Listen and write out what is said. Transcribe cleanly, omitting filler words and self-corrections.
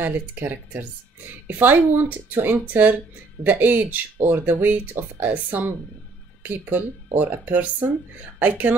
Characters. If I want to enter the age or the weight of some people or a person, I cannot.